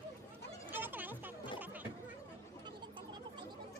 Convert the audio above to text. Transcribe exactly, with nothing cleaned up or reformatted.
I like the radish, but that's the best part. Have you been sensitive to spicy things?